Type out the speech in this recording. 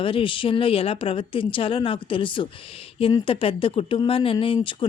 ఎవరి విషయంలో ఎలా ప్రవర్తించాలో నాకు తెలుసు. ఇంత పెద్ద కుటుంబాన్ని నిర్ణయించుకున్న.